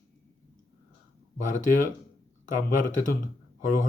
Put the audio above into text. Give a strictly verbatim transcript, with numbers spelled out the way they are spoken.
भारतीय कामगार तेथून हळूहळू.